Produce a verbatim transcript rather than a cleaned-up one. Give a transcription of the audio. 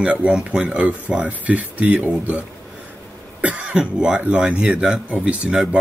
At one point oh five fifty, or the white line here. Don't obviously no.